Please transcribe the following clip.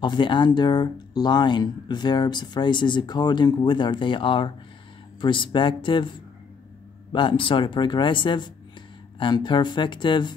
Of the underlined verbs phrases according whether they are prospective, I'm sorry, progressive and perfective.